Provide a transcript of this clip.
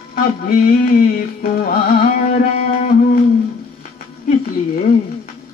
अभी कुंवारा हूँ इसलिए।